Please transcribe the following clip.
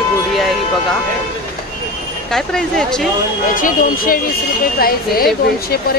गुढी आहे ही बघा. काय प्राइस आहे याची? याची 220 रुपये प्राइस आहे, 200 पर्यंत.